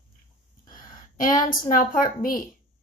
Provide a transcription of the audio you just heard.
And now part B.